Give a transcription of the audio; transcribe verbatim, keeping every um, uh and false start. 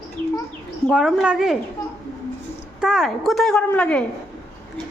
গরম লাগে? তাই? কোথায় গরম লাগে?